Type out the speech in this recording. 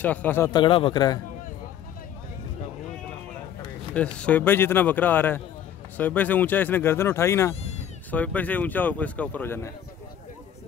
अच्छा खासा तगड़ा बकरा है। सोएब भाई जितना बकरा आ रहा है, सोएब भाई से ऊंचा इसने गर्दन उठाई ना, सोएब भाई से ऊंचा इसका ऊपर हो जाना है।